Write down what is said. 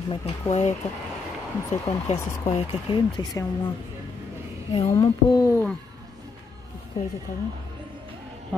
Também tem cueca. Não sei quanto que é essas cuecas aqui. Não sei se é uma. É uma por coisa, tá vendo?